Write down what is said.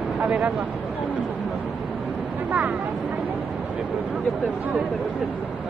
A ver, Alba. Va.